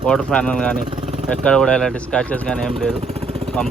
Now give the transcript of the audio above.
Water panel కానీ ఎక్కడ కూడా ఎలాంటి స్క్రాచెస్ కానీ ఏం లేదు.